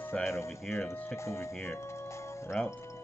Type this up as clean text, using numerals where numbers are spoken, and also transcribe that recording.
Side over here. Let's check over here. Route.